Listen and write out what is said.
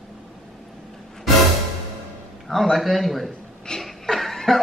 I don't like her anyways.